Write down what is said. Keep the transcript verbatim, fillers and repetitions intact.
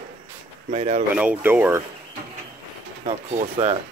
Made out of an old door. How cool is that?